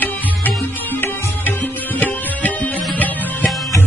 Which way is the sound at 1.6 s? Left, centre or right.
Left.